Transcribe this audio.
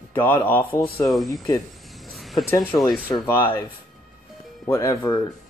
god-awful, so you could potentially survive whatever